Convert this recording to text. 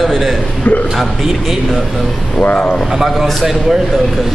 Me that. I beat it up though. Wow. I'm not gonna say the word though, cause.